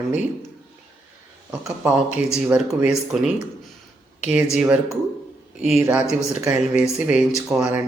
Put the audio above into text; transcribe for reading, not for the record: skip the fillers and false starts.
ఒక పావు కేజీ వరకు వేసుకొని కేజీ వరకు ఈ రాతి ఉసిరికాయలు వేసి వేయించుకోవాలండి.